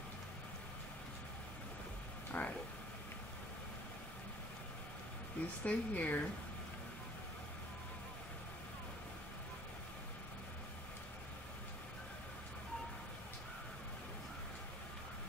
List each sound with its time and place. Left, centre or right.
2.3 s speech: left
5.6 s speech: left